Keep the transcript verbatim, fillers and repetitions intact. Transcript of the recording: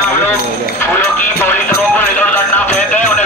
फूलों की पॉलीथीनों को इधर उधर ना फेंकें, उन्हें।